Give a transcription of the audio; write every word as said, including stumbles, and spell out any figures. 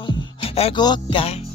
Ẹ̀gọ́gà.